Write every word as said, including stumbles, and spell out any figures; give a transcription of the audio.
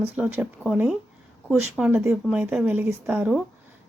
మనసులో చెప్పుకొని కూష్మాండ దీపం అయితే వెలిగిస్తారు.